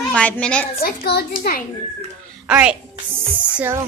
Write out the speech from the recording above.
5 minutes. Let's go designing. All right, so.